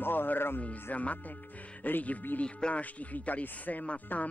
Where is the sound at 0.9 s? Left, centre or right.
Left.